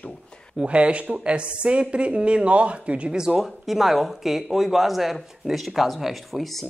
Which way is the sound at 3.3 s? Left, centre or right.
Centre.